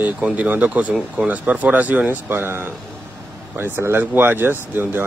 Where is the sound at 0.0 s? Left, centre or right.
Centre.